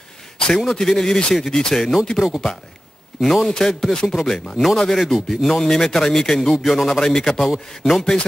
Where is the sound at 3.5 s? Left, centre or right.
Centre.